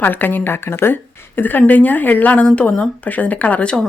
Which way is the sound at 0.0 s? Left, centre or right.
Left.